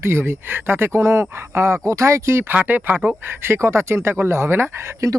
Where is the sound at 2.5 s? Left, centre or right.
Right.